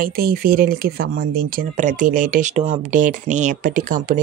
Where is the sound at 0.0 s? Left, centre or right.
Right.